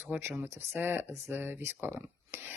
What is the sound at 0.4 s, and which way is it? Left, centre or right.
Speech, right.